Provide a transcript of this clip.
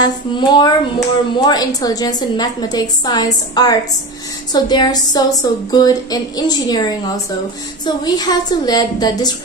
Have more, more, more intelligence in mathematics, science, arts. So they are so, so good in engineering also. So we have to let the